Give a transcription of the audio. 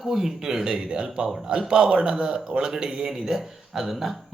Into 2 ಇದೆ ಅಲ್ಪಾವರಣ. ಅಲ್ಪಾವರಣದ ಒಳಗಡೆ ಏನಿದೆ ಅದನ್ನು.